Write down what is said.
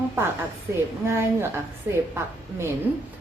ปากอักเสบง่ายเหงือกอักเสบปากเหม็น